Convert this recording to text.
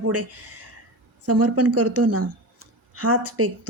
पुढे समर्पण करतो ना, हात टेकतो.